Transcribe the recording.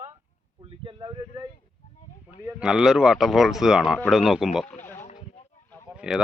നല്ലൊരു വാട്ടർഫോൾസ് കാണാം ഇവിടെ നോക്കുമ്പോൾ. ഏതാ?